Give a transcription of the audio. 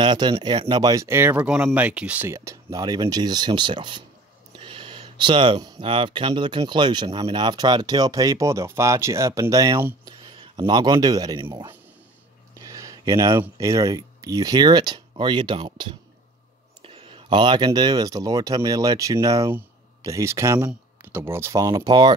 Nothing, nobody's ever going to make you see it. Not even Jesus himself. So, I've come to the conclusion. I mean, I've tried to tell people, they'll fight you up and down. I'm not going to do that anymore. You know, either you hear it or you don't. All I can do is the Lord told me to let you know that he's coming, that the world's falling apart.